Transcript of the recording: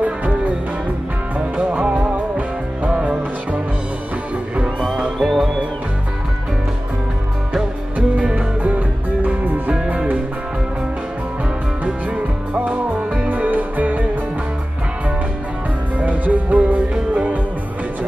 Play on the heart strong. Did you hear my voice? Come to the music. Could you only admit as it were your own?